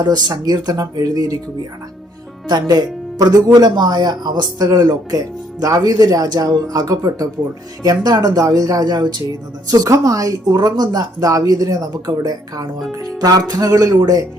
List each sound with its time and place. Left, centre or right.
0.0 s speech: right
2.5 s speech: right